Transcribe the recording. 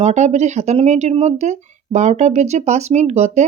9টা বেজে 57 মিনিটের মধ্যে 12টা বেজে 5 মিনিট গতে।